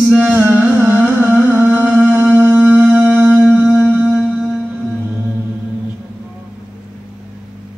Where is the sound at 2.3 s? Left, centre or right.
Right.